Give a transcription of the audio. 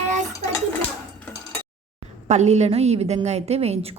పల్లీలను ఈ విధంగా అయితే వేయించుకో.